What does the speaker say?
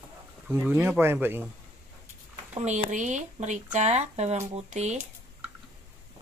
Bumbunya apa ya, Mbak ini? Kemiri, merica, bawang putih.